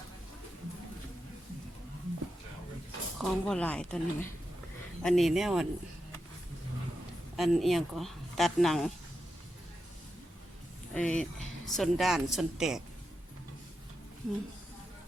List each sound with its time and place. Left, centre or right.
3.2 s speech: centre
7.3 s speech: centre
10.9 s speech: centre